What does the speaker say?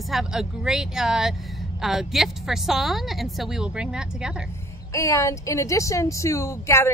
Have a great gift for song, and so we will bring that together. And in addition to gathering